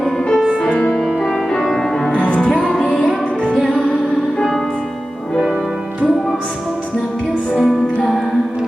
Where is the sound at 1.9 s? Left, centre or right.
Centre.